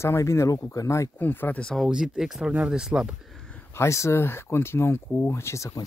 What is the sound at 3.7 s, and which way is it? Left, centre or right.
Speech, left.